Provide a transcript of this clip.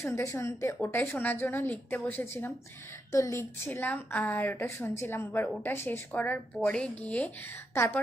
শুনতে শুনতে ওটাই শোনার জন্য লিখতে বসেছিলাম, তো লিখছিলাম আর ওটা শুনছিলাম। আবার ওটা শেষ করার পরে গিয়ে তারপর।